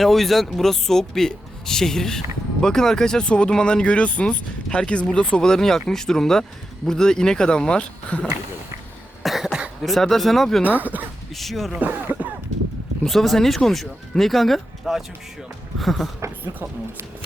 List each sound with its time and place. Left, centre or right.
0.0 s speech: centre
9.2 s cough: centre
9.8 s speech: centre
10.6 s speech: right
11.3 s speech: centre
12.1 s a sound: right
13.1 s speech: centre